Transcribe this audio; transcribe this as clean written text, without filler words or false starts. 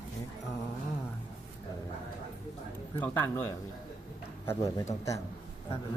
อ๋อ ต้องตั้งด้วยเหรอพี่ Password ไม่ต้องตั้ง password.